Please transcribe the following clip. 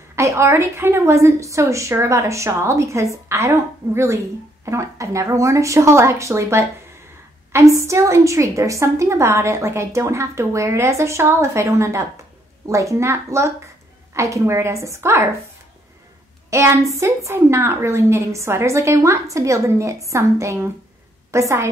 I already kind of wasn't so sure about a shawl because I've never worn a shawl actually, but I'm still intrigued. There's something about it, like I don't have to wear it as a shawl if I don't end up liking that look. I can wear it as a scarf. And since I'm not really knitting sweaters, like I want to be able to knit something besides